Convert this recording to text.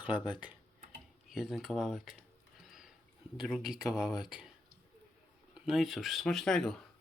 Chlebek. Jeden kawałek. Drugi kawałek. No i cóż, smacznego.